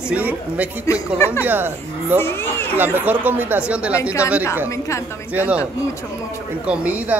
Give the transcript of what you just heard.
Sí, México y Colombia, no, la mejor combinación de Latinoamérica. Me encanta, me encanta, ¿Sí o no? Mucho, mucho. En comida.